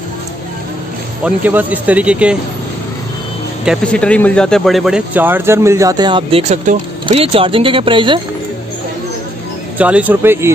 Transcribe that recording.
और इनके पास इस तरीके के कैपेसिटर ही मिल जाते हैं, बड़े बड़े चार्जर मिल जाते हैं, आप देख सकते हो। भैया चार्जिंग का क्या प्राइस है? 40 रुपये।